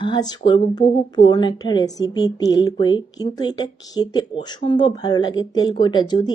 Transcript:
আজ করব বহু পুরনো একটা রেসিপি তেলকই, কিন্তু এটা খেতে অসম্ভব ভালো লাগে। তেলকইটা যদি